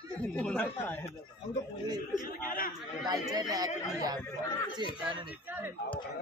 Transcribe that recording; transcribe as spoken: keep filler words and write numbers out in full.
കളിച്ചാൽ.